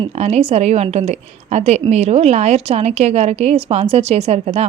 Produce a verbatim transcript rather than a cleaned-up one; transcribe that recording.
అని సరయు అంటుంది. అదే మీరు లాయర్ చాణక్య గారికి స్పాన్సర్ చేశారు కదా.